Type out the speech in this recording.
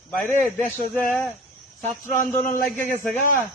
বাইরে দেশ যে ছাত্র আন্দোলন লাগিয়ে গেছে গা।